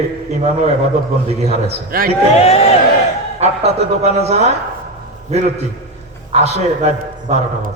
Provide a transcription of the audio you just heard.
ইমান ও ইবাদত বন্দেগী হারাইছে। ঠিক আছে? 8টাতে দোকানে যায়, বিরতি, আসে রাত 12টা বাজে।